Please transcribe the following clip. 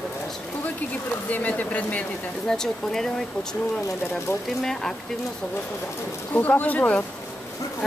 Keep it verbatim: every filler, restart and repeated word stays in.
Кога ќе ги превземете предметите? Значи, од понеделник почнуваме да работиме активно согласно законот. Колкав е бројот?